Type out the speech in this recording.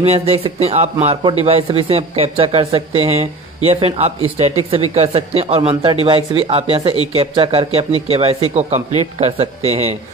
यहाँ देख सकते हैं आप मार्को डिवाइस से भी इसे कैप्चा कर सकते हैं या फिर आप स्टैटिक से भी कर सकते हैं और मंत्रा डिवाइस से भी आप यहाँ से एक कैप्चा करके अपनी KYC को कंप्लीट कर सकते हैं।